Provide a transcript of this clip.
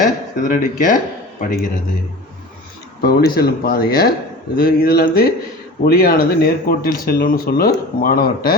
சிதறடிக்கப்படுகிறது. இப்போ ஒளி செல்லும் பாதையை இதில் வந்து ஒளியானது நேர்கோட்டில் செல்லும்னு சொல்லும் மாணவர்கிட்ட.